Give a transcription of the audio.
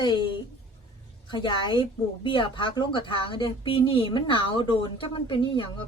ขยายปลูกเบี้ยผักลงกระถางเด้ปีนี้มันหนาวโดนจักมันเป็นอีหยังอะ